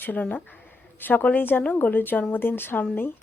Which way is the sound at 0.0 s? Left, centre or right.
Left.